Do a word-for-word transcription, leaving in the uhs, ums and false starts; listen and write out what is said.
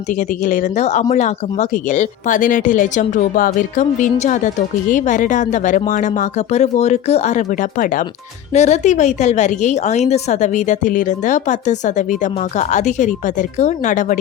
திகதியிலிருந்து அமுலாகும் வகையில் பதினெட்டு லட்சம் ரூபாவிற்கும் விஞ்சாத தொகையை வருடாந்த வருமானமாக பெறுவோருக்கு அறவிடப்படும். நிறுத்தி வைத்தல் வரியை ஐந்து சதவீதத்திலிருந்து பத்து சதவீதமாக அதிகரிப்பதற்கு நடவடிக்கை.